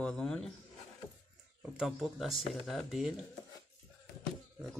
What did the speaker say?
Colônia. Vou botar um pouco da cera da abelha.